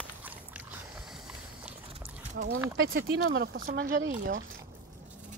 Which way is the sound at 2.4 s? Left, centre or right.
Right.